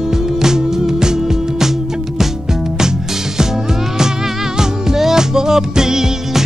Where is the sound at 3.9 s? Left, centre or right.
Centre.